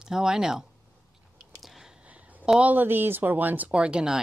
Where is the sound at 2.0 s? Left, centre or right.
Centre.